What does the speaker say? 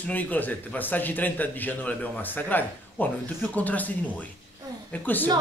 1,7, passaggi 30-19 li abbiamo massacrati. Oh, hanno vinto più contrasti di noi. E questo è